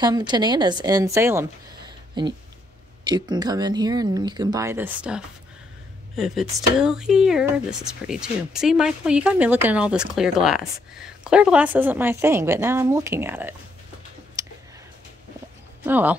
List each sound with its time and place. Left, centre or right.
0.0 s speech: centre
14.4 s a sound: centre
15.8 s speech: centre